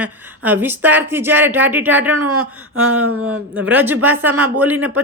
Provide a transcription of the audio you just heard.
વિસ્તારથી જ્યારે ઢાઢી ઢાઢણ વ્રજ ભાષામાં બોલીને.